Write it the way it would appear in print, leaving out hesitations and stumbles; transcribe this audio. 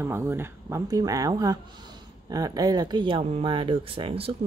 Mọi người nè, bấm phím ảo ha. Đây là cái dòng mà được sản xuất.